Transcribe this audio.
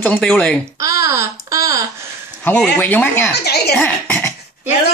Con tiêu liền. Không có quẹt vô mắt nha. Nó chạy kìa.